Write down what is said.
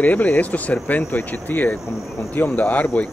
Eble estos serpentoj ĉi tie kun tiom da arboj.